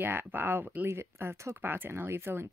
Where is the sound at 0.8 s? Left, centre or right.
Right.